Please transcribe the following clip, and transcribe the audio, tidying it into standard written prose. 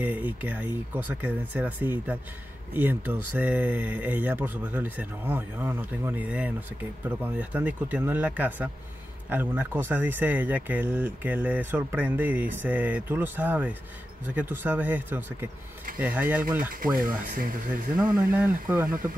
Y que hay cosas que deben ser así y tal. Y entonces ella, por supuesto, le dice: no, yo no tengo ni idea, no sé qué. Pero cuando ya están discutiendo en la casa, algunas cosas dice ella que él le sorprende y dice: tú lo sabes, no sé qué, tú sabes esto, no sé qué. Hay algo en las cuevas. Y entonces dice: no, no hay nada en las cuevas, no te